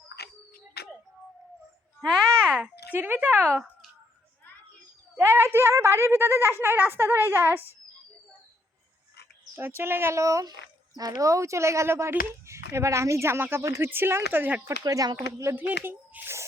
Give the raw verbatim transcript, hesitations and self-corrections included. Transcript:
হ্যাঁ চিনবি তো। এই ভাই, তুই আমার বাড়ির ভিতরে যাস না, ওই রাস্তা ধরেই যাস। তো চলে গেল, আর ও চলে গেল বাড়ি। এবার আমি জামা কাপড় ধুচ্ছিলাম, তো ঝটপট করে জামা কাপড়গুলো ধুয়ে নিই।